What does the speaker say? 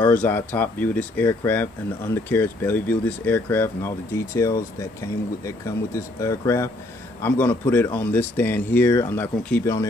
Bird's eye top view of this aircraft and the undercarriage belly view of this aircraft and all the details that come with this aircraft. I'm going to put it on this stand here. I'm not going to keep it on there.